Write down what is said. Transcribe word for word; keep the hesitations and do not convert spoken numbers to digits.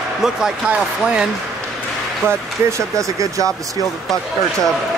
Looked like Kyle Flynn, but Bishop does a good job to steal the puck, or to